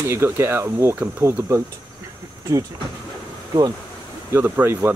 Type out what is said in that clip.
You've got to get out and walk and pull the boat. Jude, go on. You're the brave one.